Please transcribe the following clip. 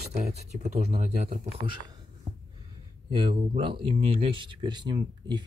Считается, типа тоже на радиатор похож. Я его убрал, и мне легче теперь с ним и.